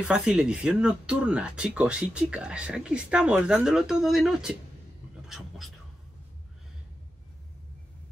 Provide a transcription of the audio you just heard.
Fácil edición nocturna, chicos y chicas. Aquí estamos dándolo todo de noche. Me pasa un monstruo.